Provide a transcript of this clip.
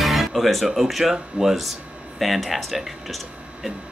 Okay, so Okja was fantastic. Just a